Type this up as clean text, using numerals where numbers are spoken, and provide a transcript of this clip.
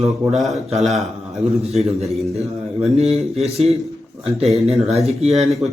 కూడా చాలా అభివృద్ధి చేయడం జరిగింది. ఇవన్నీ చేసి అంటే నేను రాజకీయానికి.